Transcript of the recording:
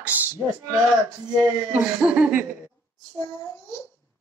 Yes, trucks, yeah.